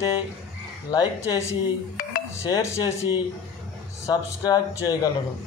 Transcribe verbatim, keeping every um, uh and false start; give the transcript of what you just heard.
Like చేసి, share చేసి, subscribe చేయగలరు.